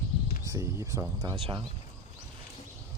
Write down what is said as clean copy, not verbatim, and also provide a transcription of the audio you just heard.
422ตาช้าง